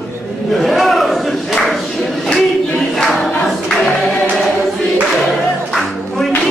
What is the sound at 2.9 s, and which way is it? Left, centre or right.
Choir, centre.